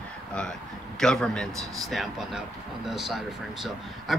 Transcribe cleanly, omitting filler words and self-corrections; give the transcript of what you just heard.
government stamp on the side of the frame. So I'm